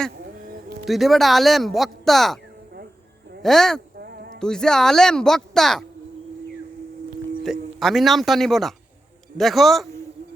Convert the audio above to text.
তুই দে বেটা আলেম বক্তা, হ্যাঁ তুই যে আলেম বক্তা, আমি নামটা নিব না। দেখো।